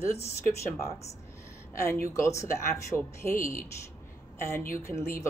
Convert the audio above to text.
The description box, and you go to the actual page and you can leave a